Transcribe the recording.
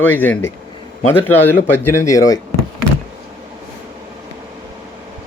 20 చేయండి. మొదటి రాజులు 18:20.